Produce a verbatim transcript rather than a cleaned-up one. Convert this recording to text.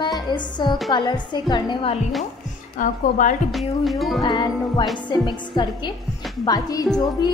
मैं इस कलर से करने वाली हूँ, cobalt blue hue and white से मिक्स करके। बाकी जो भी।